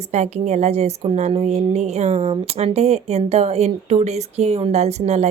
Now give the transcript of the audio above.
Packing ఎలా చేసుకున్నాను, ఎన్ని అంటే ఎంత 2 డేస్కి ఉండాల్సిన.